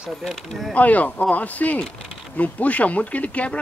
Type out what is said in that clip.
Aí, ó, ó, assim. Não puxa muito que ele quebra.